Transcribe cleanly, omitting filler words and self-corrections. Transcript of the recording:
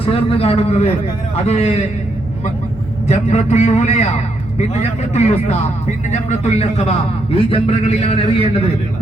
ചേർന്ന് കാണുന്നത്. അത് ജംറത്തുൽ ഊലയ, പിന്നെ ജംറത്തുൽ വുസ്ത, പിന്നെ ജംറത്തുൽ അഖബ. ഈ ജംറകളിലാണ് എറിയേണ്ടത്.